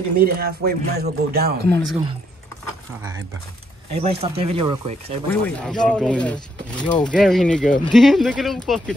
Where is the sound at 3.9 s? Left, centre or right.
Centre.